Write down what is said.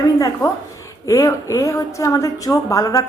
দেখো, এ হচ্ছে আমাদের চোখ ভালো রাখতে।